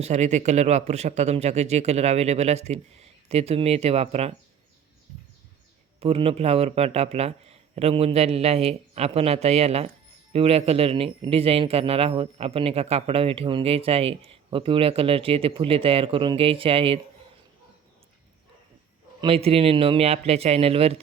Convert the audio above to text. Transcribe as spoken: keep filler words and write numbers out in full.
इथे कलर वापरू शकता. तुमच्याकडे जे कलर अवेलेबल असतील ते तुम्ही इथे वापरा. पूर्ण फ्लावर पॉट आपला रंगून झालेला आहे. आपण आता याला पिवळ्या कलरने डिझाईन करणार आहोत. आपण एका कापडावर ठेवून घ्यायचं आहे व पिवळ्या कलरचे इथे फुले तयार करून घ्यायचे आहेत. मैत्रिणींनो, मी आपल्या चॅनलवर.